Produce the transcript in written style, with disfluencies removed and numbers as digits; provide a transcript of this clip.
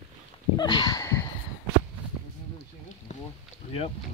I've never seen this before. Yep.